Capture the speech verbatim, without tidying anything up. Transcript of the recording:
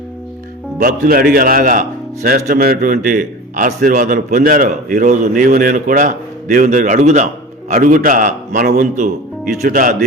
భక్తులు అడిగి ఎలాగా శ్రేష్టమైనటువంటి ఆశీర్వాదాలు పొందారో, ఈరోజు నీవు నేను కూడా దేవుని దగ్గర అడుగుదాం. అడుగుట మన వంతు, ఇచ్చుట.